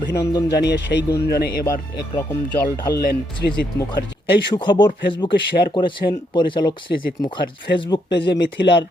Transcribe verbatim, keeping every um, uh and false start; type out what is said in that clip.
অভিনন্দন জানিয়ে সেই গুঞ্জনে এবার একরকম জল ঢাললেন সৃজিত মুখার্জি। এই সুখবর ফেসবুকে শেয়ার করেছেন পরিচালক সৃজিত মুখার্জি। ফেসবুক পেজে মিথিলার।